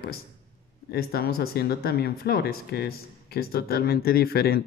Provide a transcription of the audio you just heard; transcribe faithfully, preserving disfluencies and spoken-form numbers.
Pues estamos haciendo también flores, que es, que es totalmente diferente.